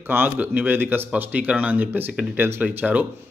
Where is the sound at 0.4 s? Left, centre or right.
Right.